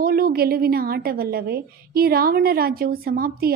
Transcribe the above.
ಸೋಲು ಗೆಲುವಿನ ಆಟವಲ್ಲವೇ? ಈ ರಾವಣ ರಾಜ್ಯವು ಸಮಾಪ್ತಿ.